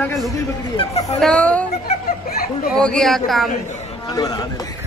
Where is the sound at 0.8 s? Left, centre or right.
Centre.